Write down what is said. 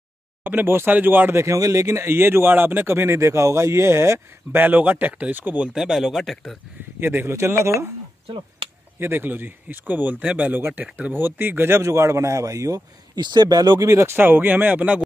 आपने बहुत सारे जुगाड़ देखे होंगे, लेकिन ये जुगाड़ आपने कभी नहीं देखा होगा। ये है बैलों का ट्रैक्टर, इसको बोलते हैं बैलों का ट्रैक्टर। ये देख लो, चलना थोड़ा, चलो। ये देख लो जी, इसको बोलते हैं बैलों का ट्रैक्टर। बहुत ही गजब जुगाड़ बनाया भाइयों, इससे बैलों की भी रक्षा होगी, हमें अपना।